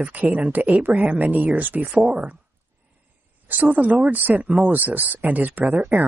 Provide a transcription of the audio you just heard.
of Canaan to Abraham many years before. So the Lord sent Moses and his brother Aaron.